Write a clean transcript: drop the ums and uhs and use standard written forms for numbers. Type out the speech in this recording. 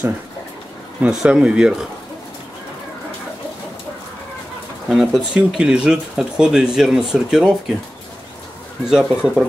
На самый верх. А на подстилке лежит отходы из зерносортировки. Запаха